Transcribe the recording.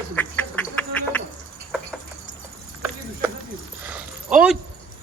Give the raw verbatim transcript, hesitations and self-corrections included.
Düşersin, düşersin öyle yapma. Peki düşersin. Oy!